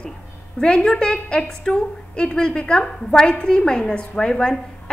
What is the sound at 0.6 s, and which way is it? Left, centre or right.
A woman's voice, centre.